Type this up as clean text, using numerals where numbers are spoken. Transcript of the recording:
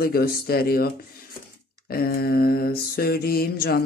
Gösteriyor. Söyleyeyim can.